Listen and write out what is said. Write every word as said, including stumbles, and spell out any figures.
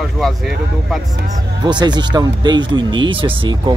Juazeiro do Padre Cícero. Vocês estão desde o início, assim, com